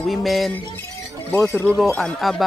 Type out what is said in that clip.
Women, both rural and urban.